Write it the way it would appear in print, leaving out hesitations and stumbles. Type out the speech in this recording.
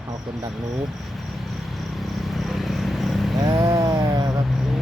เอาคนดักหนู แล้วครับโอ